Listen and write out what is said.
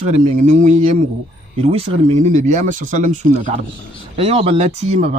D meng ne wẽn-yemgo, d wɩsgd meng ne nabiyaamã sa salam sũnna gãdbo ya yõ bala la tɩɩmã.